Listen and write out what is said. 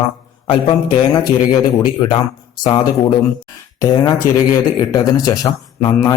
അല്പം തേങ്ങ ചിരകിയത് കൂടി ഇടാം, സ്വാദ് കൂടും. തേങ്ങ ചിരകിയത് ഇട്ടതിന് ശേഷം നന്നായി.